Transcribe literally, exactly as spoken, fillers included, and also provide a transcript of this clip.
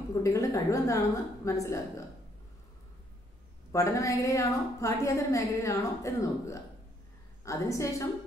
കുട്ടികളുടെ കഴിവെന്താണെന്ന് മനസ്സിലാക്കുക. പഠന മേഖലയിലാണോ പാഠ്യേതര മേഖലയിലാണോ എന്ന് നോക്കുക. അതിനുശേഷം.